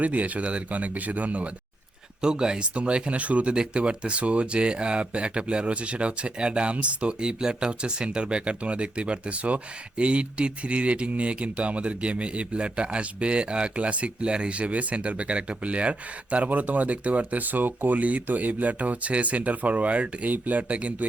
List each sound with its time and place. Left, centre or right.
0.0 s speech: right
2.2 s speech: centre
2.7 s speech: right
3.5 s speech: right
20.3 s speech: right